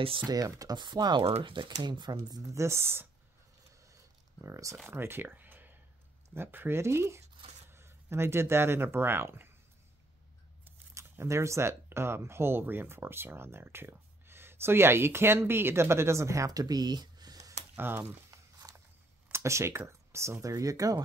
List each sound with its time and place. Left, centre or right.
0.3 s speech: right
2.4 s speech: right
3.8 s a sound: right
4.8 s speech: right
11.0 s speech: right
17.7 s speech: right
19.3 s speech: right